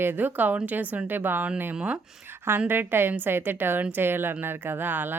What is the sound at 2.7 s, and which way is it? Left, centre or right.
Speech, right.